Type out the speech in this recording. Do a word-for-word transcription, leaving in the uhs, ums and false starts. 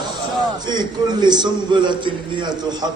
ফি কুল্লি সুম্বুলাতিন মিয়াতু।